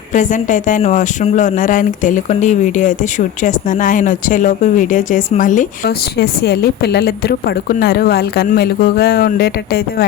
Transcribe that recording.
Present అయితే ఆయన వాష్రూమ్లో ఉన్నారు. ఆయనకి తెలియకుండా ఈ వీడియో అయితే షూట్ చేస్తున్నాను. ఆయన వచ్చేలోపు వీడియో చేసి మళ్ళీ పోస్ట్ చేసి వెళ్ళి పిల్లలిద్దరూ పడుకున్నారు. వాళ్ళు కానీ మెలకుగా ఉండేటట్టయితే.